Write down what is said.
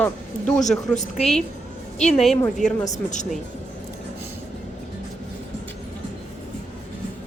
Дуже хрусткий і неймовірно смачний.